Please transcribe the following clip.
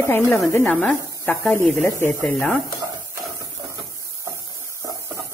டைம்ல வந்து நம்ம தக்காளி இதில் சேர்த்துடலாம்.